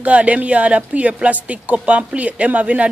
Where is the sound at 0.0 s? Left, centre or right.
Right.